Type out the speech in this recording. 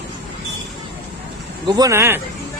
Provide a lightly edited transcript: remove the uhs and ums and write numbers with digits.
ಗುಬ್ಬನ.